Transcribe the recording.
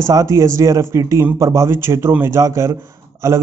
साथ ही एसडीआरएफ की टीम प्रभावित क्षेत्रों में जाकर अलग।